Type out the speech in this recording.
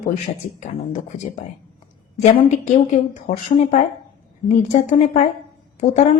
পৈশাচিক আনন্দ খুঁজে পায়, যেমনটি কেউ কেউ ধর্ষণে পায়, নির্যাতনে পায়, প্রতারণা।